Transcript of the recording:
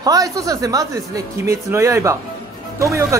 はい、そしたらですね、まずですね、鬼滅の刃、冨岡。